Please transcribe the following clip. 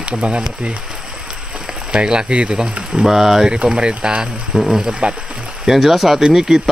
Kembangkan lebih baik lagi gitu, Bang. Baik. Dari pemerintahan setempat. Yang jelas saat ini kita